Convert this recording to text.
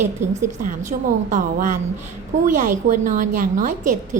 11-13 ชั่วโมงต่อวัน ผู้ใหญ่ควรนอนอย่างน้อย